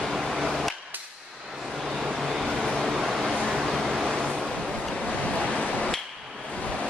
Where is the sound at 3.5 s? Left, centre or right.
Centre.